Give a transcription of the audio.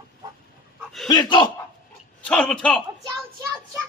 别动，跳什么跳？跳跳跳！